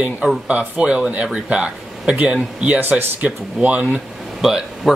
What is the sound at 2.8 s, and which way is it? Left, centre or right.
Speech, right.